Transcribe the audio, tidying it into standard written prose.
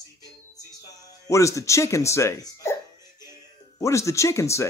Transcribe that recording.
What does the chicken say? What does the chicken say?